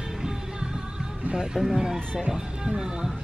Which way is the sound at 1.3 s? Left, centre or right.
Centre.